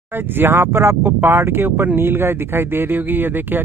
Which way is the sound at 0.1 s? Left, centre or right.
Right.